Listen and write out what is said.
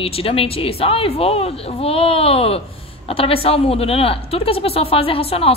Nitidamente isso. Ai, vou atravessar o mundo. Não, não. Tudo que essa pessoa faz é racional.